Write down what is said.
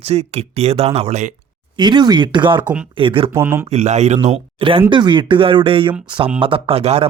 കിട്ടിയതാണവളെ. ഇരു വീട്ടുകാർക്കും എതിർപ്പൊന്നും ഇല്ലായിരുന്നു. രണ്ട് വീട്ടുകാരുടെയും സമ്മതപ്രകാരം.